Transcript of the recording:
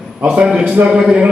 അവസാനം രക്ഷിതാക്കളൊക്കെ ഞങ്ങൾ.